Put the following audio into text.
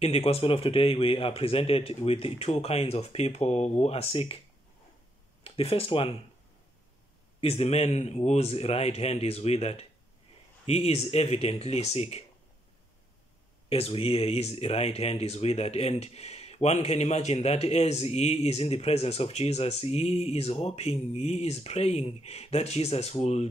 In the Gospel of today, we are presented with two kinds of people who are sick. The first one is the man whose right hand is withered. He is evidently sick. As we hear, his right hand is withered. And one can imagine that as he is in the presence of Jesus, he is hoping, he is praying that Jesus will